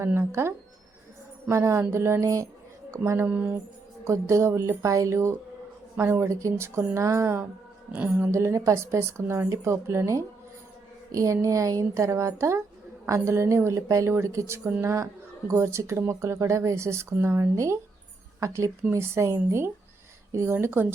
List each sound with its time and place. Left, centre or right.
0.0 s speech: right
3.2 s speech: centre
4.0 s speech: right
7.9 s a woman's voice: centre
8.3 s speech: right
11.1 s a sound: right
11.4 s a woman's voice: right